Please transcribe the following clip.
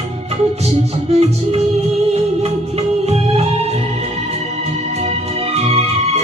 कुछ अजीब थी।